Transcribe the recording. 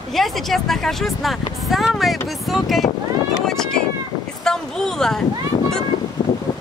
Я сейчас нахожусь на самой высокой точке Стамбула. Тут